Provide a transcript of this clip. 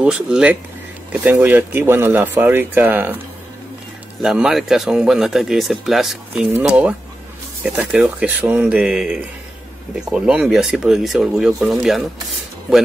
Luz LED que tengo yo aquí. Bueno, la fábrica, la marca son, bueno, esta que dice Plas Innova. Estas creo que son de Colombia, sí, porque dice orgullo colombiano. Bueno.